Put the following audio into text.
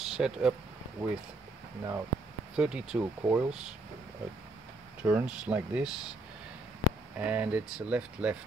Set up with now 32 coils, turns like this, and it's a left left.